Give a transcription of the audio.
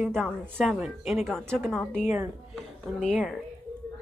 2007, and it got taken off the air.